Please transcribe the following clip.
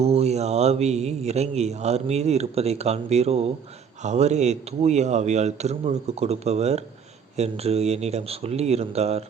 தூய ஆவி இறங்கி யார் மீது இருப்பதை காண்பீரோ அவரே தூய ஆவியால் திருமுழுக்கு கொடுப்பவர் என்று என்னிடம் சொல்லியிருந்தார்.